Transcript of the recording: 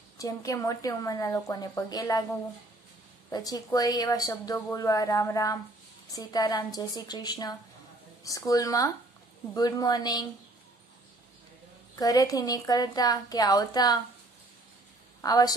જેમ કે મોટી ઉંમરના લોકોને પગે લાગવું, પછી કોઈ એવા શબ્દો બોલવા, રામ રામ, સીતારામ, જય શ્રી કૃષ્ણ, સ્કૂલમાં ગુડ મોર્નિંગ, ઘરેથી નીકળતા કે આવતા આવા.